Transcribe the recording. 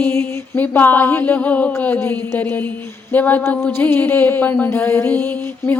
मी पाहिल हो कधीतरी. देवा तुझी रे पंढरी मी.